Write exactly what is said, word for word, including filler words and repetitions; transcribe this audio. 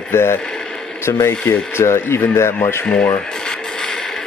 That to make it uh, even that much more.